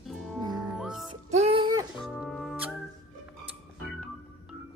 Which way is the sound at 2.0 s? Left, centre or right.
Centre.